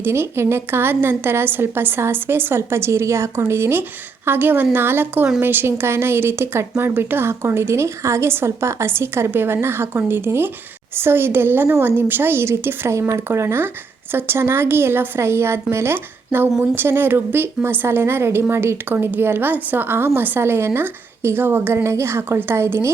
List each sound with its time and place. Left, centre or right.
0.0 s a woman's voice: right
13.0 s a woman's voice: right